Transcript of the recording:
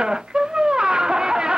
Come on.